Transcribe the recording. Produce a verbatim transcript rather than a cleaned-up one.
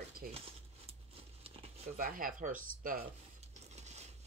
Case, 'cause I have her stuff.